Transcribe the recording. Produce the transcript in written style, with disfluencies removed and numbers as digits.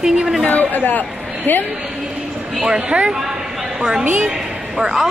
Thing you want to know about him or her or me or all.